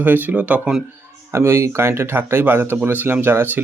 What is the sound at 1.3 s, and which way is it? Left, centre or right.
Speech, right.